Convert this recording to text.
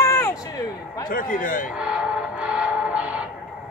Turkey Day.